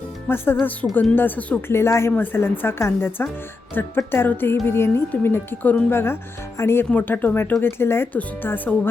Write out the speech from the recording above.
मस्त असा सुगंध असा सुटलेला आहे मसाल्यांचा, कांद्याचा. झटपट तयार होते ही बिर्याणी, तुम्ही नक्की करून बघा. आणि एक मोठा टोमॅटो घेतलेला आहे, तो सुद्धा असा उभा.